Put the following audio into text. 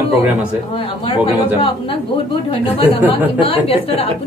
Programme আছে। হয়, আমাৰ ফালৰ পৰা আপোনাক বহুত বহুত ধন্যবাদ, আমাক ইমান ব্যস্ততা।